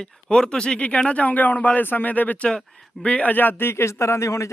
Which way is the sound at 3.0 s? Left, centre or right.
Centre.